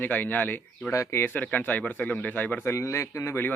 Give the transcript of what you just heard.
കഴിഞ്ഞാൽ ഇവിടെ കേസെടുക്കാൻ സൈബർ സെല്ലുണ്ട്. സൈബർ സെല്ലിലേക്ക് നിന്ന് വിളി.